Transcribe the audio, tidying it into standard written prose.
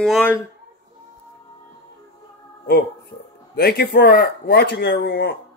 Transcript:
Everyone. Oh, sorry. Thank you for watching, everyone.